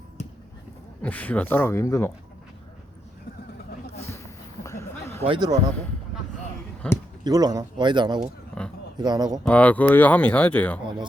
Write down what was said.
씨발, 따라가기 힘드노. 와이드로 안 하고? 어? 이걸로 안 하고? 와이드 안 하고? 어. 이거 안 하고? 아, 그거 하면 이상해져요. 아, 맞아.